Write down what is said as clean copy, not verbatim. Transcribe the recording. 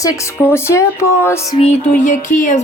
Екскурсія по світу, які я.